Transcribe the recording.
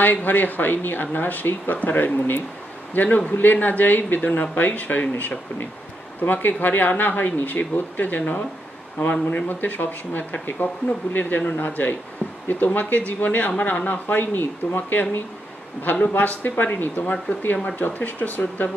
ঘরে হয়নি আনা সেই কথা রয় মনে, যেন ভুলে না যাই বেদনা পাই শয়নে স্বপনে। তোমাকে ঘরে আনা হয়নি সেই বোধটা যেন আমার মনের মধ্যে সব সময় থাকে, কখনো ভুলে যেন না যাই যে তোমাকে জীবনে আমার আনা হয়নি, তোমাকে আমি ভালোবাসতে পারিনি, তোমার প্রতি আমার যথেষ্ট শ্রদ্ধা।